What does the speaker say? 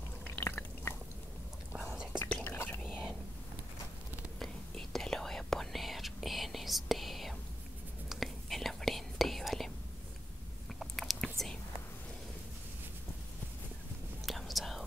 Vamos a exprimir bien. Y te lo voy a poner en la frente, ¿vale? Sí. Vamos a